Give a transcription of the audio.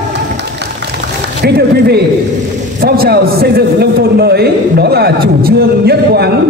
Kính thưa quý vị, phong trào xây dựng nông thôn mới đó là chủ trương nhất quán.